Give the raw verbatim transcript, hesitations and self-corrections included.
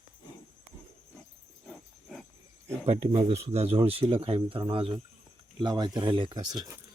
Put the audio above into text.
पाठीमागं सुद्धा झोळ शिल्लक आहे मित्रांनो, अजून लावायचं राहिले कसं.